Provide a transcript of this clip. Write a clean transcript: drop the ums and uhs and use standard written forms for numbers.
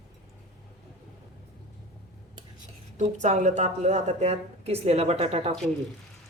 तूप चांगलं तापलं, आता त्यात किसलेला बटाटा टाकून घेऊ.